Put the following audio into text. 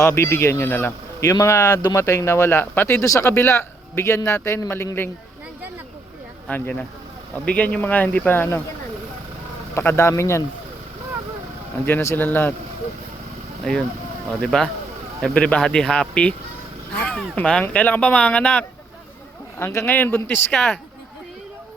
Oh, bibigyan nyo na lang. Yung mga dumating na wala, pati doon sa kabila, bigyan natin malingling. Nandyan na po, kuya. Andiyan na. O, bigyan yung mga hindi pa ano. Pakadami niyan. Andiyan na sila lahat. Ayun. O, di ba? Everybody happy. Happy. Kailan ka ba mga anak? Hanggang ngayon, buntis ka.